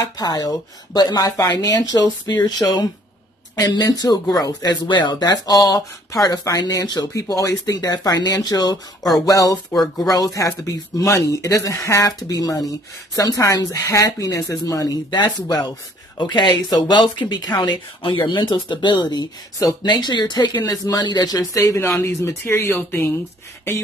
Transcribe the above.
Stockpile, but my financial, spiritual, and mental growth as well. That's all part of financial. People always think that financial or wealth or growth has to be money. It doesn't have to be money. Sometimes happiness is money. That's wealth. Okay, so wealth can be counted on your mental stability. So make sure you're taking this money that you're saving on these material things and you